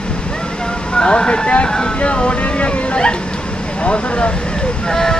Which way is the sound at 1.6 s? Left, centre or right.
Left.